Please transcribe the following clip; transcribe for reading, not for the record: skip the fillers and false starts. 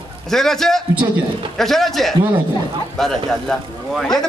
Yasharachi? 3 ekan. Yasharachi? 0 ekan. Barakalla. Endi.